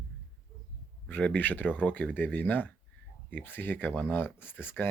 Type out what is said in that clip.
Вже більше 3 років йде війна, і психіка вона стискає.